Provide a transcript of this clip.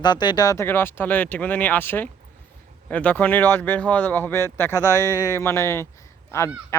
তাতে এটা থেকে রস তাহলে ঠিক মতো নিয়ে আসে। যখনই রস বের হওয়া হবে দেখা যায় মানে আর।